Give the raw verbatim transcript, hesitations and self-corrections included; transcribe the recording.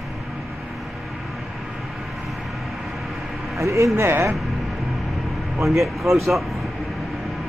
And in there, I can get close up.